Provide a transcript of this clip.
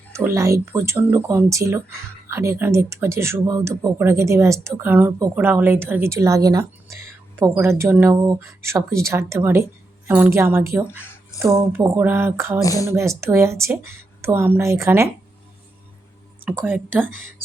তো লাইট প্রচণ্ড কম ছিল। আর এখানে দেখতে পাচ্ছি সুবাহু তো পকোড়া খেতে ব্যস্ত, কারণ ওর পকোড়া হলেই তো আর কিছু লাগে না। পকোড়ার জন্য ও সব কিছু ছাড়তে পারে, এমনকি আমাকেও। তো পকোড়া খাওয়ার জন্য ব্যস্ত হয়ে আছে। তো আমরা এখানে কয়েকটা।